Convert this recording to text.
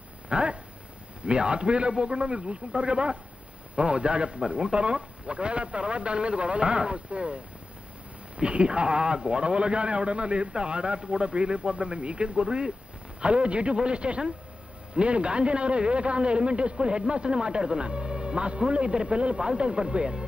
ఆ? మీ ఆత్మీయులే పోకుండా మీరు చూసుకుంటారు కదా. జాగ్రత్త మరి, ఉంటాను. ఒకవేళ తర్వాత దాని మీద గొడవలు వస్తే? ఆ గొడవలు కానీ ఎవడన్నా లేపితే ఆడాట కూడా ఫెయిల్ అయిపోద్దండి. మీకేం కొర్రి? Hello, G2 police station, నేను Gandhinagar Vivekananda elementary school head మాస్టర్ని మాట్లాడుతున్నాను. మా స్కూల్లో ఇద్దరు పిల్లలు పాలు తాగి పడిపోయారు.